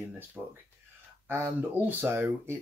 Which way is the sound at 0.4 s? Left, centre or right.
Centre.